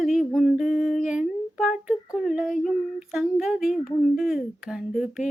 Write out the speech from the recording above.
உண்டு, என் பாட்டுக்குள்ளையும் சங்கதி உண்டு. கண்டு.